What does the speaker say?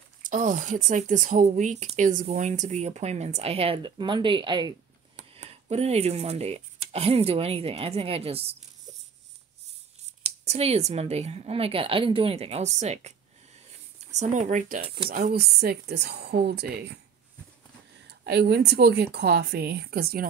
Oh, it's like this whole week is going to be appointments. I had Monday, what did I do Monday? I didn't do anything. I think I just... Today is Monday. Oh my god, I didn't do anything. I was sick. So I'm gonna write that because I was sick this whole day. I went to go get coffee because, you know,